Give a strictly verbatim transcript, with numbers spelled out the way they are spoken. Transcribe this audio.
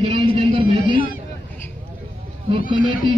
Ground के अंदर भेजें और कमेटी।